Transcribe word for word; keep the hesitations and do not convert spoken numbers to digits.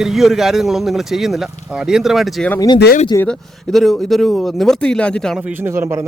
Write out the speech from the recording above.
ഈ ഒരു കാര്യങ്ങളൊന്നും നിങ്ങൾ ചെയ്യുന്നില്ല. അടിയന്തരമായിട്ട് ചെയ്യണം. ഇനി ദയവ് ചെയ്ത് ഇതൊരു ഇതൊരു നിവൃത്തിയില്ലാഞ്ഞിട്ടാണ് ഭീഷണി സ്വരം പറയുന്നത്.